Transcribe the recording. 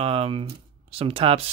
Some Topps.